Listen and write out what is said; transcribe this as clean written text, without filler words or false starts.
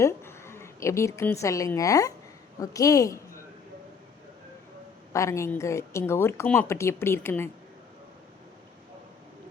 எப்படி இருக்குன்னு சொல்லுங்கள். ஓகே, பாருங்கள் எங்கள் ஊர் கூமாப்பட்டி எப்படி இருக்குன்னு.